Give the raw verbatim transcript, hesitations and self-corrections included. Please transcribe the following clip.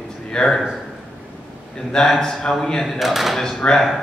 To the areas. And that's how we ended up with this graph.